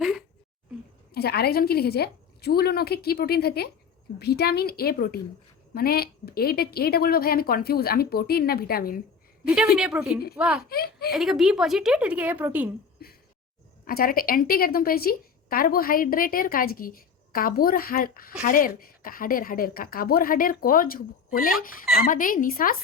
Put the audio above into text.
আচ্ছা, আরেকজন কি লিখেছে, চুল ও নখে কি প্রোটিন থাকে? Vitamin A protein. মানে এইটা বলবো ভাই, আমি কনফিউজ, আমি প্রোটিন না vitamin? Vitamin A protein, বাহ, এদিকে বি পজিটিভ, এদিকে এ প্রোটিন। আচ্ছা, আরেকটা অ্যান্টিক একদম পেয়েছি, কার্বোহাইড্রেটের কাজ কি? কাবর হাড়ের কাবর হাড়ের কজ হলে আমাদের নিঃশ্বাস।